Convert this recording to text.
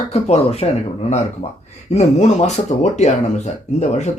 பிறக்க போகிற வருஷம் எனக்கு நல்லா இருக்குமா? இன்னும் 3 மாதத்தை ஓட்டி ஆகணுமே சார். இந்த வருஷத்தில்.